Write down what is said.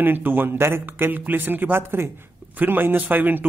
Into 1, direct calculation की बात करें, फिर -5 इंटू।